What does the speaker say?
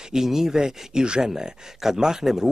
I njive i žene, kad mahnem.